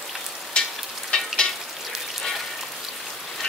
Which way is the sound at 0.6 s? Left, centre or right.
Centre.